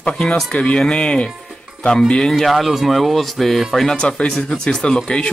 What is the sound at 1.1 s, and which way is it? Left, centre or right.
Speech, centre.